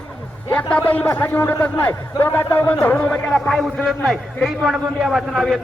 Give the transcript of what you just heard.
एकदा बैल बसा की उडतच नाही. दोघा चौघां धरून उभा केला, पाय उचलत नाही, तरी तोंडातून देवाचं नाव येत.